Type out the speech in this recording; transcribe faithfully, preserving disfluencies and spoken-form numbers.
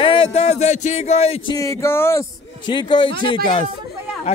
Entonces, chicos y chicos, chicos y chicas.